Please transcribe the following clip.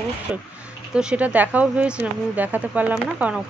অবশ্যই। তো সেটা দেখাও ভেবেছিলাম, কিন্তু দেখাতে পারলাম না, কারণ।